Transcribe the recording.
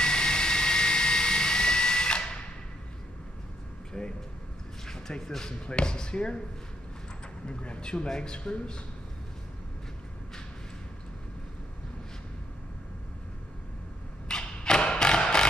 Okay, I'll take this and place this here. I'm going to grab two lag screws.